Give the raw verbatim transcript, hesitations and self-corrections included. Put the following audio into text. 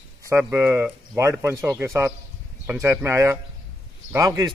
सब वार्ड पंचों के साथ पंचायत में आया। गांव की।